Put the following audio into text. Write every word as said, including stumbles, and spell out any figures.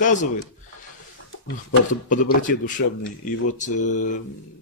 Рассказывает по, по доброте душевной. И вот э,